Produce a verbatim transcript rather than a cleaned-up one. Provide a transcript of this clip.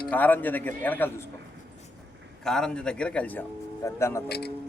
కారంజ దగ్గర, వెనకాల చూసుకో, కారంజ దగ్గర కలిసాం పెద్దన్నతో.